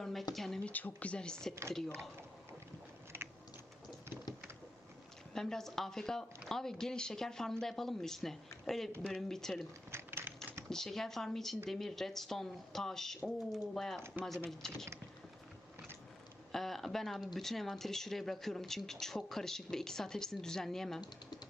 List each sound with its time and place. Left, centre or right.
0.0 s a sound: centre
0.6 s speech: left
3.1 s biting: right
5.3 s speech: centre
9.9 s typewriter: right
10.7 s speech: centre
16.5 s speech: centre